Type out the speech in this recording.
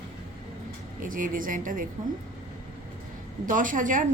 এই যে এই ডিজাইনটা দেখুন, 10,000।